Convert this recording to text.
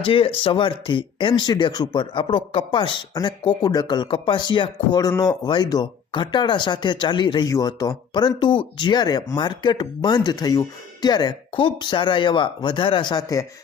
આજે સવારથી એનસીડેક્સ ઉપર આપણો કપાસ અને કોકુડકલ કપાસિયા ખોળનો વાયદો ઘટાડા સાથે ચાલી રહ્યો હતો, પરંતુ જ્યારે માર્કેટ બંધ થયું ત્યારે ખૂબ સારા એવા વધારા સાથે.